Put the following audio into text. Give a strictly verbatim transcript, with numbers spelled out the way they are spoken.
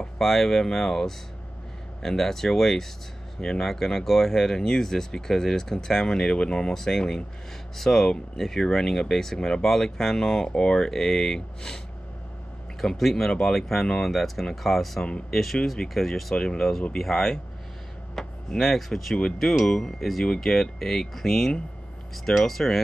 Five milliliters, and that's your waste. You're not gonna go ahead and use this because it is contaminated with normal saline. So if you're running a basic metabolic panel or a complete metabolic panel, and that's gonna cause some issues because your sodium levels will be high. Next, what you would do is you would get a clean sterile syringe.